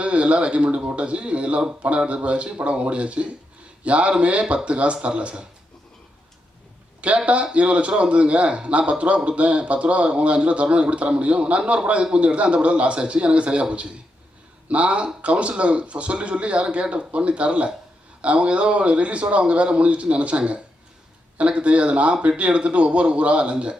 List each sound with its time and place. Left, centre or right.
0.0 s a man's voice: right
7.3 s a man's voice: right